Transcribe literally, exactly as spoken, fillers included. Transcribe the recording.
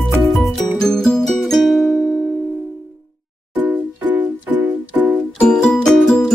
(no speech)